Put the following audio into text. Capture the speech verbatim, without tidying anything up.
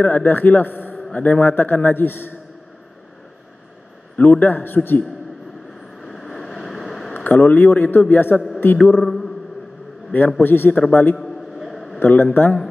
Ada khilaf, ada yang mengatakan najis. Ludah suci. Kalau liur itu biasa tidur dengan posisi terbalik, terlentang.